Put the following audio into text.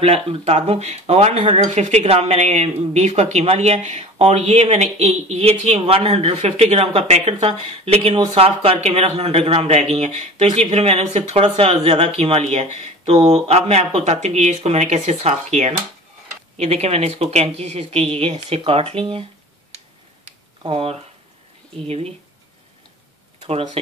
बता दूं, 150 ग्राम मैंने बीफ का कीमा लिया है और ये मैंने ये थी 150 ग्राम का पैकेट था, लेकिन वो साफ करके मेरा 100 ग्राम रह गई है, तो इसलिए फिर मैंने उसे थोड़ा सा ज़्यादा कीमा लिया है। तो अब मैं आपको बताती हूँ कि ये इसको मैंने कैसे साफ किया है ना। ये देखिए, मैंने इसको कैंची से इसके ये ऐसे काट ली हैं और ये भी थोड़ा सा।